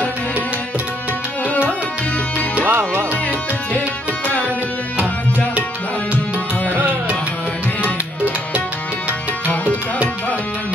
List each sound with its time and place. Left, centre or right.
2.6 s music: right